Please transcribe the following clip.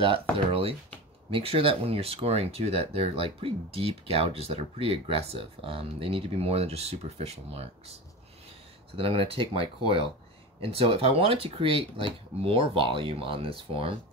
That thoroughly. Make sure that when you're scoring too, that they're like pretty deep gouges that are pretty aggressive. They need to be more than just superficial marks. So then I'm going to take my coil. And so if I wanted to create like more volume on this form,